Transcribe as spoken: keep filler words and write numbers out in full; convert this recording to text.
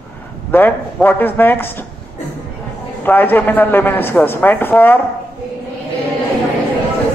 Then what is next? Trigeminal lemniscus, meant for?